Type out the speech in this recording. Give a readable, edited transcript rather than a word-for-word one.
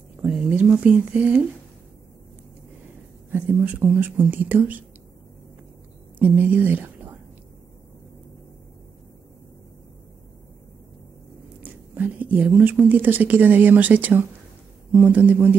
Con el mismo pincel hacemos unos puntitos en medio de la flor, ¿vale? Y algunos puntitos aquí donde habíamos hecho un montón de puntitos.